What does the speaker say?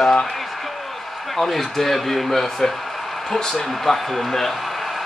On his debut, Murphy puts it in the back of the net.